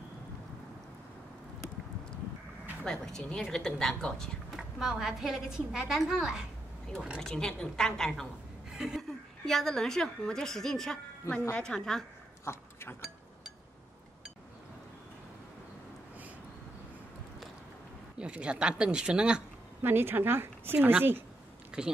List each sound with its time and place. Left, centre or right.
2.8 s a woman's voice: centre
4.5 s a woman's voice: centre
7.2 s a woman's voice: centre
8.6 s a woman's voice: centre
12.5 s speech: left
18.1 s speech: centre
19.8 s a woman's voice: right
21.8 s speech: centre